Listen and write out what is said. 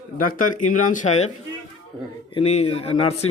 Doctor Imran সাহেব, ইনি nursing.